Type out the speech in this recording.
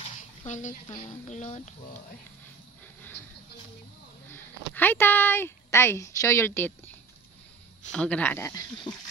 Palit na mag-load. Hi, Tay! Tay, show your teeth. Oh, grada.